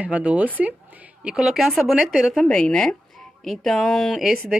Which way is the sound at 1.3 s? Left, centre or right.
Centre.